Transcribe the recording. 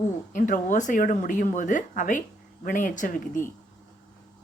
என்ற ஓசையோடு முடியும் போது அவை வினையெச்ச விகுதி.